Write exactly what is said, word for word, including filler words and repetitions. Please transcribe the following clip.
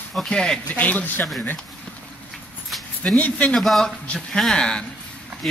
Okay, 英語で喋るね。The neat thing about Japan.